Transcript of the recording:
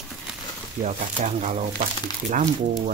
Ya kadang kalau pas mati lampu.